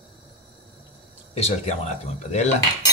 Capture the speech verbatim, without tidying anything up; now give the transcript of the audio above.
E saltiamo un attimo in padella.